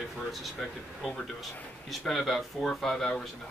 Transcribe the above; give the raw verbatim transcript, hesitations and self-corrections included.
For a suspected overdose. He spent about four or five hours in the